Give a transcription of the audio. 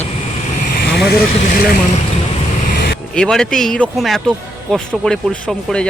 আমাদেরও ছোটো ছেলে মানুষ ছিল। এবারেতে এইরকম এত কষ্ট করে পরিশ্রম করে।